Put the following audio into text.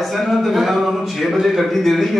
ایسے نا تے میں انہاں نوں 6 بجے گڈی دینی